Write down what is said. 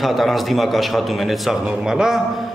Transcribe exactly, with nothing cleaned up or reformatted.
Առանց դիմակ աշխատում են, այդ սաղ նորմալ է։